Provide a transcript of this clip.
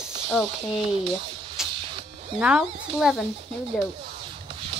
Okay. Now it's 11. Here we go.